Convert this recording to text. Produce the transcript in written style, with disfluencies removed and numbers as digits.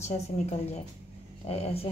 अच्छा से निकल जाए। तो ऐसे।